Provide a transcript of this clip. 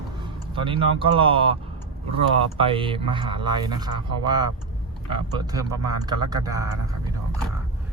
ตอนนี้น้องก็รอไปมหาลัยนะคะ เพราะว่า เปิดเทอมประมาณกรกฎานะคะพี่น้องค่ะ